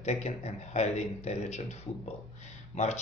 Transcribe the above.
Attacking and highly intelligent football.